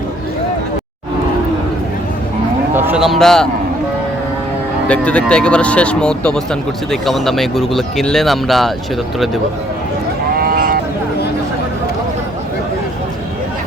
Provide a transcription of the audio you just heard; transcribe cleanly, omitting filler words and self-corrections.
দর্শক, আমরা দেখতে দেখতে একেবারে শেষ মুহূর্তে অবস্থান করছি। দেখি কেমন দামে এই গরুগুলো কিনলেন, আমরা সে তথ্যটা দেবো।